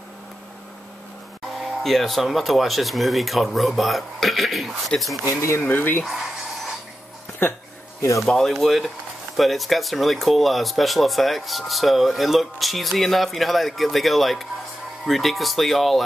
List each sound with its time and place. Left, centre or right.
1.6 s speech: centre
5.3 s speech: left
5.6 s speech: left
8.3 s speech: centre